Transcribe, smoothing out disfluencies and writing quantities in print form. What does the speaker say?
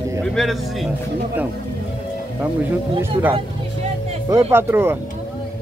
Primeiro assim. Então, tamo junto misturado. Oi, patroa.